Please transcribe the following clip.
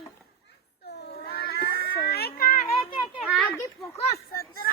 Eka, eka, eka. Lagi fokus.